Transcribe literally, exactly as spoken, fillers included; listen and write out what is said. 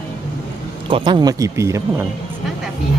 ก่อตั้งมากี่ปีนะประมาณ ตั้งแต่ปี